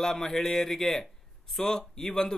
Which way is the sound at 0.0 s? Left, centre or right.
Centre.